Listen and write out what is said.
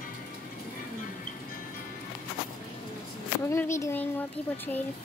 We're going to be doing what people trade.